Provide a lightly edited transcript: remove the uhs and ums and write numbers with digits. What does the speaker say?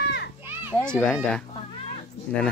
Tsis vais nrad.